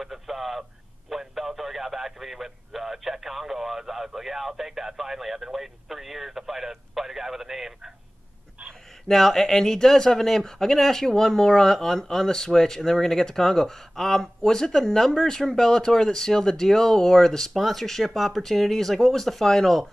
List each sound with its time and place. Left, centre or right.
0.0 s radio: centre
9.0 s speech: centre